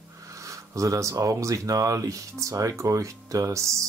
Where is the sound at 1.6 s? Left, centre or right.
Right.